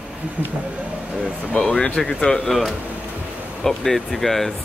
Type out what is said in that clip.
Yes, but we're gonna check it out though. Update you guys.